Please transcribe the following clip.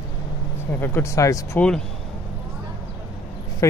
So we have a good sized pool.